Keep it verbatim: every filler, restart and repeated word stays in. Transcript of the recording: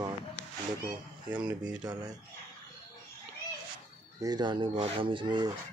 देखो ये हमने बीज डाला है। बीज डालने के बाद हम इसमें।